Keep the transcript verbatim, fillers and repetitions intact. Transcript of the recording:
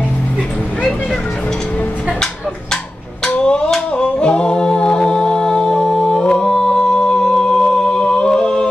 Oh.